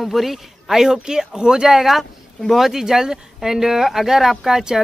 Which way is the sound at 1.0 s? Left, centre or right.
Centre.